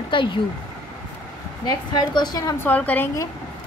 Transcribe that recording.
का you. Next third question हम solve करेंगे।